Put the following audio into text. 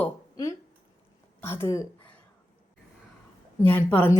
അത് ഞാൻ പറഞ്ഞു.